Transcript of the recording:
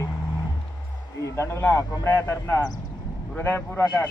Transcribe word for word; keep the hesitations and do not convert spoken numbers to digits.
ఈ దండుగుల కొమరయ్య తరఫున హృదయపూర్వక.